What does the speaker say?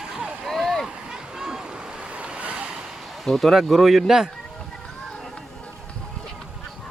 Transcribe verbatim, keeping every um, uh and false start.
Ito na, guruyod na.